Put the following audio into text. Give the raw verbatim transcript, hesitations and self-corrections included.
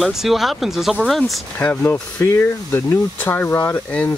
Let's see what happens. Let's hope it runs. Have no fear, the new tie rod end.